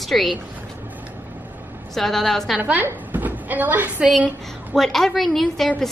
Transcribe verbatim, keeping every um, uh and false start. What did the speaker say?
History. So I thought that was kind of fun. And the last thing, what every new therapist